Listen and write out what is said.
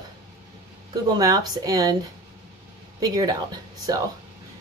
Google Maps and figure it out. So.